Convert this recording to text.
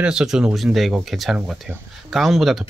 에서 준 옷인데 이거 괜찮은 것 같아요. 가운보다 더.